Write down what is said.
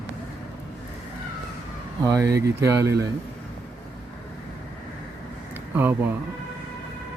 हा एक इथे आलेला आहे. आबा.